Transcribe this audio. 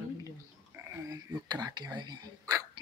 Ai, o Kraken vai vir.